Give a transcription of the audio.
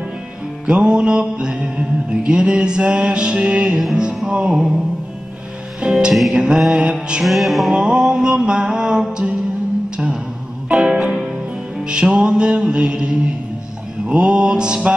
Going up there to get his ashes home. Taking that trip along the mountain top, showing them ladies the old spot.